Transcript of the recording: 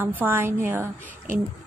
I'm fine here in.